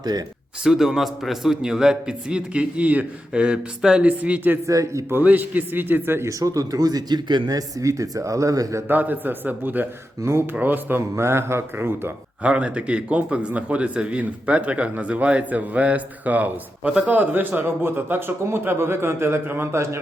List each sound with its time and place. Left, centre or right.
0.0 s speech: right
0.6 s a man's voice: centre
4.6 s speech: right
5.0 s a man's voice: right
6.2 s speech: right
8.9 s a man's voice: right
10.5 s a man's voice: right
12.4 s a man's voice: centre; by 20.0 s right